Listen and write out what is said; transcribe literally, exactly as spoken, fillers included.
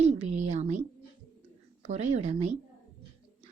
விழையாமை, பொறையுடைமை.